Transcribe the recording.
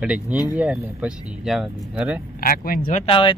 ઘડીક નીંદ્યા ને પછી જવા દે ઘરે. આ કોઈને જોતા હોય.